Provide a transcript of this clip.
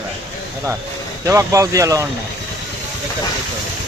કેટલા કેવાક ભાવ થયા લવણના?